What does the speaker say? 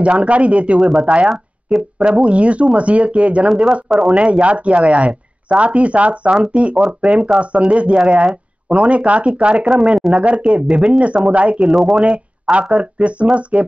जानकारी देते हुए बताया कि प्रभु यीशु मसीह के जन्मदिवस पर उन्हें याद किया गया है, साथ ही साथ शांति और प्रेम का संदेश दिया गया है। उन्होंने कहा कि कार्यक्रम में नगर के विभिन्न समुदाय के लोगों ने आकर क्रिसमस के।